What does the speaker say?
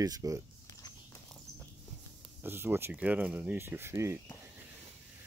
But this is what you get underneath your feet.